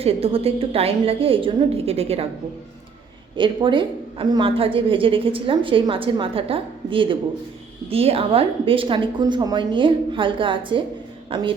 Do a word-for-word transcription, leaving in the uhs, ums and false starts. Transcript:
সেদ্ধ হতে একটু টাইম লাগে, এই জন্য ঢেকে ঢেকে রাখবো। এরপরে আমি মাথা যে ভেজে রেখেছিলাম সেই মাছের মাথাটা দিয়ে দেবো। দিয়ে আবার বেশ খানিকক্ষণ সময় নিয়ে হালকা আছে আমি।